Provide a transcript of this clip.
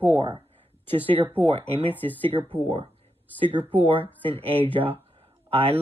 To Singapore. It means to Singapore. Singapore is in Asia. I